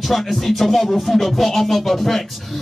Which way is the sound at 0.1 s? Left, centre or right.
Centre.